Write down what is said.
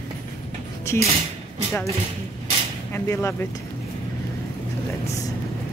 चीज़ डाल देती हूँ and they love it. So let's.